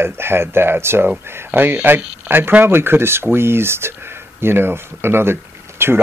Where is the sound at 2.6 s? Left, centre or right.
Right.